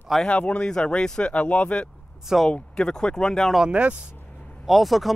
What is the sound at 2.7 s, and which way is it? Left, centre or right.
Speech, centre.